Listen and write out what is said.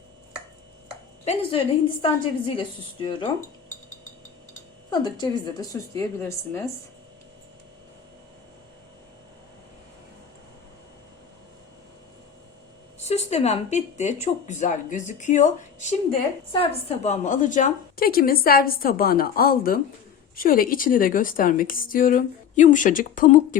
Ben üzerine Hindistan ceviziyle süslüyorum. Fındık cevizle de süsleyebilirsiniz. Süslemem bitti. Çok güzel gözüküyor. Şimdi servis tabağımı alacağım. Kekimi servis tabağına aldım. Şöyle içini de göstermek istiyorum. Yumuşacık pamuk gibi.